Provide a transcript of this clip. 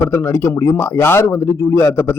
படத்தில் நடிக்க முடியும், யார் வந்துட்டு ஜூலியா அடுத்த படத்தில்.